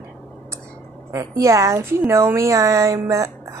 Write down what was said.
Yeah, if you know me, I'm